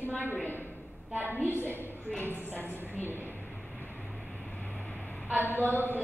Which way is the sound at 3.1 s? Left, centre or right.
Left.